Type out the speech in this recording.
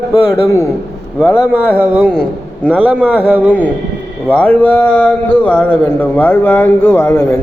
வளமாகவும் நலமாகவும் வாழ்வாங்கு வாழ வேண்டும், வாழ்வாங்கு வாழ வேண்டும்.